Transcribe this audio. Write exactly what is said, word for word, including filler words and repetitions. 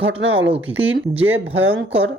ঘটনা অলৌকিক। তিন, যে ভয়ঙ্কর।